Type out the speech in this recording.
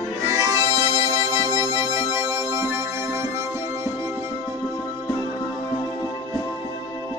(no speech)